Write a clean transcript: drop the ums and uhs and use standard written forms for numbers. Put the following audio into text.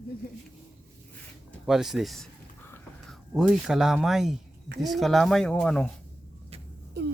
What is this? Uy, kalamay. It is kalamay o ano?